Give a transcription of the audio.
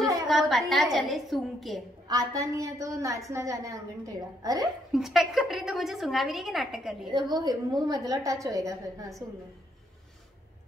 उसका पता चले सूंघ के। आता नहीं है तो नाचना जाने आंगन टेढ़ा। अरे चेक कर रही तो मुझे सूंघा भी नहीं कि नाटक कर रही है। वो मुंह मतलब टच होएगा फिर। हाँ सुन।